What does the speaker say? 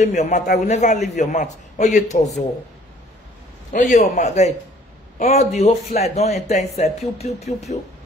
Your mouth. I will never leave your mouth. Oh, you tozo. Oh, your mouth. All the whole fly don't enter inside. Pew, pew, pew, pew.